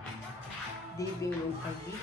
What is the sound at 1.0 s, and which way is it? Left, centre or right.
Speech, centre.